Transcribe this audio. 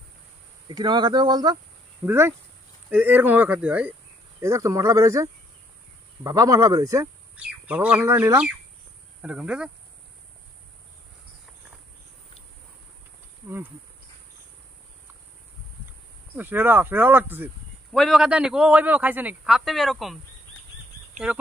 কীরকম খেতে হবে বলতো বিজয়? এরকমভাবে খেতে হয়। এই দেখ তো মশলা বেরোয়েছে, বাবা মশলা বেরোয়েছে, বাবা মশলাটা নিলাম এরকম, ঠিক আছে। সেরা সেরা লাগতেছে। ওইভাবে খাতে নাকি? ও ওইভাবে খাইছে নাকি? খাতে হবে এরকম এরকম।